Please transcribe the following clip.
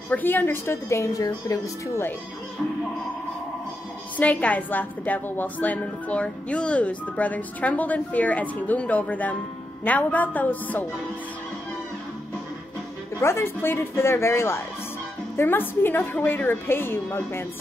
For he understood the danger, but it was too late. Snake Eyes, laughed the devil while slamming the floor. You lose. The brothers trembled in fear as he loomed over them. Now about those souls. The brothers pleaded for their very lives. There must be another way to repay you, Mugman.